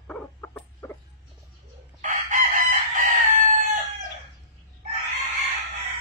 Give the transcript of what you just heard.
(no speech)